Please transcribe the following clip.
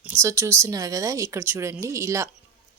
So చూస్తున్నారు కదా, ఇక్కడ చూడండి ఇలా.